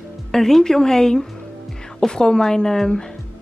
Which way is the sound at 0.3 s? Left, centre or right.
Centre.